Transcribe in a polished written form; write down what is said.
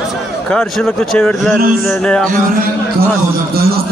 Karşılıklı çevirdiler birbirlerine ama Emre Karabacak.